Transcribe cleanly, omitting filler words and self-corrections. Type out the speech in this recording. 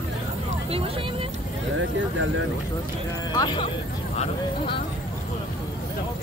Wait, what's your name again? They're learning. Otto? Otto? Uh-huh.